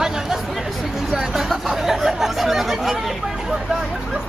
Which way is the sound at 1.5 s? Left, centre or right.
Centre.